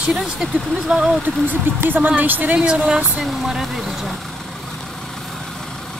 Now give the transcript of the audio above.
Şirin işte tüpümüz var. O tüpümüzü bittiği zaman değiştiremiyoruz. Ben size numara vereceğim.